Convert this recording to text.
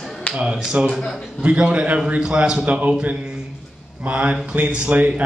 So we go to every class with an open mind, clean slate.